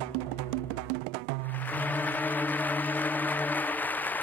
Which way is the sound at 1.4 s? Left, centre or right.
Left.